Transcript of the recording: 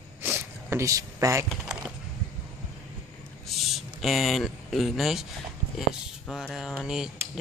On this bag, and really nice. Yes, what I need.